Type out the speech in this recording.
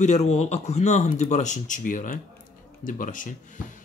Superior wall اكو هنا هم depression كبيرة، depression.